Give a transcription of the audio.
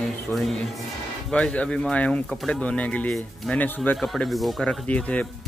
सोएंगे। गाइस अभी मैं आया हूँ कपड़े धोने के लिए। मैंने सुबह कपड़े भिगो कर रख दिए थे।